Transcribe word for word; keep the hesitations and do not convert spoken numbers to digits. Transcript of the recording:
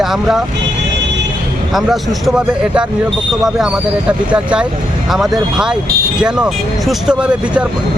আমরা আমরা সুষ্ঠুভাবে এটার নিরপেক্ষভাবে আমাদের এটা বিচার চাই। আমাদের ভাই যেন সুষ্ঠুভাবে বিচার।